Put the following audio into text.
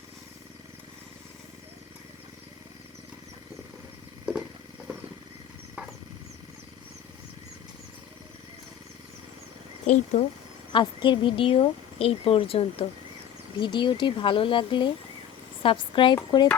এই তো আজকের ভিডিও এই পর্যন্ত। ভিডিওটি ভালো লাগলে সাবস্ক্রাইব করে।